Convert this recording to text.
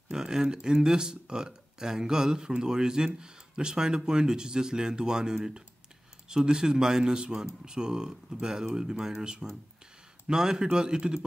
And in this angle from the origin, let's find a point which is just length 1 unit. So this is minus 1, so the value will be minus 1. Now if it was e to the